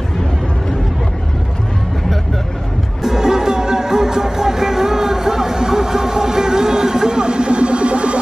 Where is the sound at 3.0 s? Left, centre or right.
Centre.